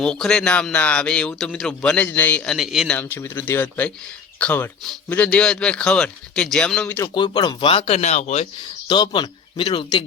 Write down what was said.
મોખરે નામ ના આવે એવું તો મિત્રો બને જ નહીં, અને એ નામ છે મિત્રો દેવાયતભાઈ ખવડ. મિત્રો, દેવાયતભાઈ ખવડ કે જેમનો મિત્રો કોઈ પણ વાંક ના હોય તો પણ મિત્રો તે.